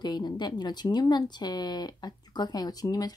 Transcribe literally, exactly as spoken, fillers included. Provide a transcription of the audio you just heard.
되어 있는데 이런 직육면체, 아, 육각형이고 직육면체.